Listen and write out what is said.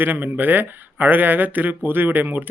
என்பதை அழகாக திரு பொதுவுடைமூர்த்தி.